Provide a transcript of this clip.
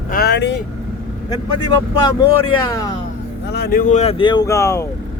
आणि गणपती बाप्पा मोरया. चला निघूया देवगाव.